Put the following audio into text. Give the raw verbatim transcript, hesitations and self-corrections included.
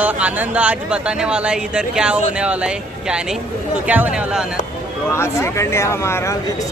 आनंद आज बताने वाला है इधर क्या होने वाला है, क्या नहीं. तो क्या होने वाला है आनंद? तो आज सेकंड डे हमारा.